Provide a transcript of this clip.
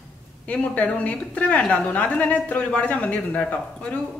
ഈ മുട്ടയുടെ ഉണ്ണി ഇപ്പം ഇത്ര വേണ്ടാന്ന് തോന്നുന്നു. ആദ്യം തന്നെ എത്ര ഒരുപാട് ചമ്മന്തി ഇടണ്ട കേട്ടോ. ഒരു